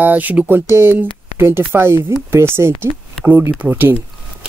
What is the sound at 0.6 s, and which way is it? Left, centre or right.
Speech, right.